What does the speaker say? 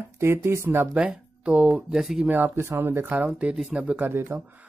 3390। तो जैसे कि मैं आपके सामने दिखा रहा हूँ, 3390 कर देता हूँ।